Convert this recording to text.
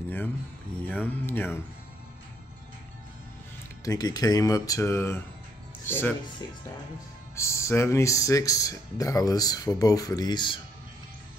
Yum, yum, yum. Think it came up to $76. $76 for both of these.